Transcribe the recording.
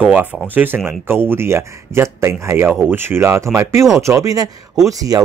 啊，防水性能高啲啊，一定係有好處啦。同埋錶殼左邊呢，好似有。